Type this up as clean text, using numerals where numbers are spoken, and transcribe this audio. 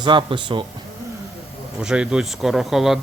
Запису. Вже йдуть скоро холоди.